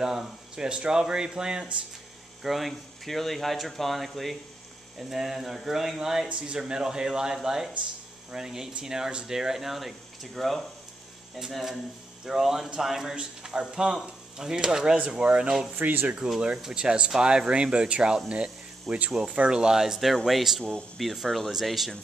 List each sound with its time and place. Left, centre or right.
0.0 s speech: centre
2.4 s speech: centre
15.7 s speech: right
16.6 s speech: centre